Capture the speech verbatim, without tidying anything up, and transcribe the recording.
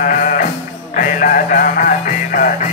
कैलासमा Shiv.